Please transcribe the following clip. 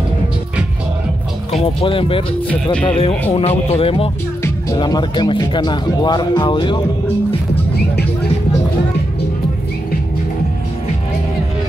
Como pueden ver, se trata de un auto demo de la marca mexicana War Audio.